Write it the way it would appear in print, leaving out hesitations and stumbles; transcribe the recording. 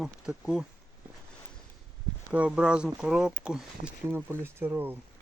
Таку П-образну коробку із пінополістиролу.